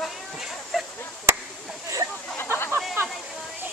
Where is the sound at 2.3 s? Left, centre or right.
Left.